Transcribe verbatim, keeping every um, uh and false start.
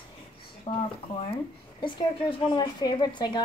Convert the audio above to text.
Popcorn. This character is one of my favorites. I got.